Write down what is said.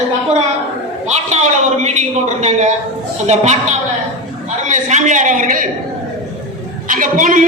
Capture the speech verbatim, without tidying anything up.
அதுக்கப்புறம் பாட்னாவில் ஒரு மீட்டிங் போட்டிருந்தாங்க. அந்த பாட்னாவில் அருமை சாமியார் அவர்கள் அங்கே போன.